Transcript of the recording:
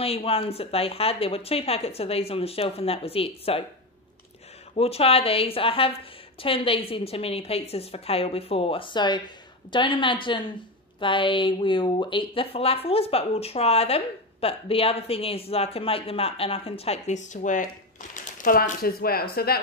Ones that they had. There were two packets of these on the shelf and that was it. So we'll try these. I have turned these into mini pizzas for Kayl before, so don't imagine they will eat the falafels, but we'll try them. But the other thing is I can make them up and I can take this to work for lunch as well. So that